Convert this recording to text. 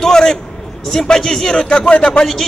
Который симпатизирует какой-то политической.